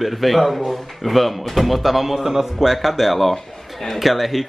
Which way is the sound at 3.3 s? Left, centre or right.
Centre.